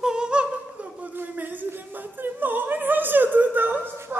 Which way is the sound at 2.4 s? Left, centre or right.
Right.